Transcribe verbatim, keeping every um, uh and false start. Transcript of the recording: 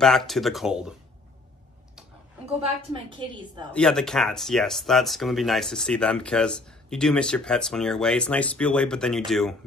Back to the cold. And go back to my kitties, though. Yeah, the cats, yes. That's gonna be nice to see them because you do miss your pets when you're away. It's nice to be away, but then you do.